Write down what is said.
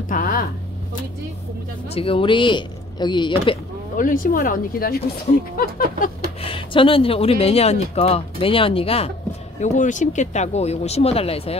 다. 거기지? 고무장갑? 지금 우리 여기 옆에 얼른 심어라 언니 기다리고 있으니까. 저는 우리 매냐 언니 거, 매냐 언니가 요걸 심겠다고 요걸 심어달라 해서요.